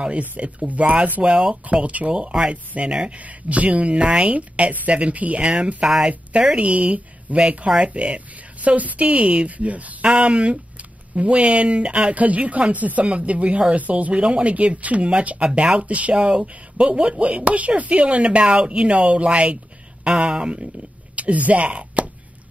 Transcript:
It's at Roswell Cultural Arts Center, June 9th at 7 p.m., 5:30, red carpet. So, Steve. Yes. When, because you come to some of the rehearsals, we don't want to give too much about the show, but what's your feeling about, you know, like, Zach?